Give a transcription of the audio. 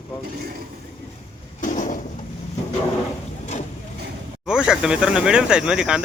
बघू शकता मित्रांनो, मिडियम साईजमध्ये कांदा.